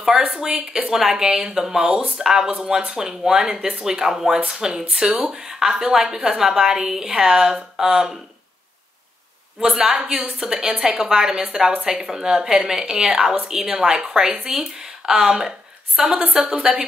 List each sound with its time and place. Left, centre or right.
0.4 s a woman's voice: centre
3.8 s a woman's voice: centre
9.8 s a woman's voice: centre